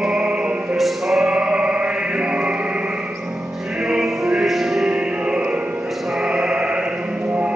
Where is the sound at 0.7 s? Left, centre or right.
Centre.